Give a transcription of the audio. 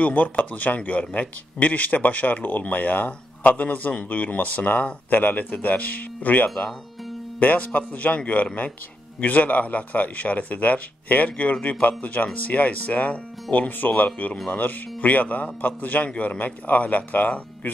Mor patlıcan görmek bir işte başarılı olmaya, adınızın duyulmasına delalet eder. Rüyada beyaz patlıcan görmek güzel ahlaka işaret eder. Eğer gördüğü patlıcan siyah ise olumsuz olarak yorumlanır. Rüyada patlıcan görmek ahlaka,